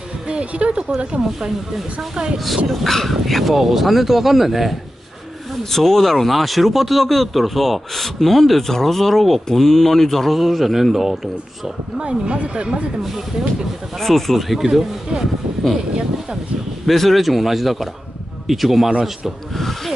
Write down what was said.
で、ひどいところだけはもう一回塗ってるんで、3回白パテ。やっぱおさねとわかんないね。そうだろうな。白パテだけだったらさ、なんでザラザラがこんなにザラザラじゃねえんだと思ってさ。前に混ぜても平気だよって言ってたから。そうそう、平気だよ。混ぜてみて、で、やってみたんですよ。ベースレジン同じだから。いちごマラチと。で、